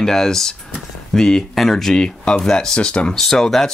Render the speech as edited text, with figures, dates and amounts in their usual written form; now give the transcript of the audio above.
As the energy of that system. So that's